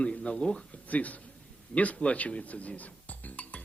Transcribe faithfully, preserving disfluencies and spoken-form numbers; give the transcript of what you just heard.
Налог, акциз, не сплачивается здесь.